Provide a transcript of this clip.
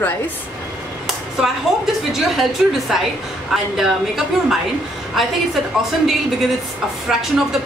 Price. So I hope this video helped you decide and make up your mind. I think it's an awesome deal because it's a fraction of the